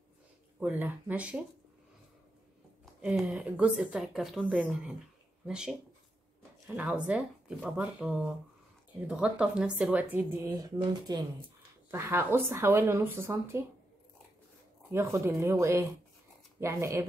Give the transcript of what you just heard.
كلها ماشي. الجزء بتاع الكرتون باين من هنا ماشي. أنا عاوزاه يبقى برضو يتغطى وفي نفس الوقت يدي إيه لون تاني، فهقص حوالي نص سنتي ياخد اللي هو إيه يعني إيه.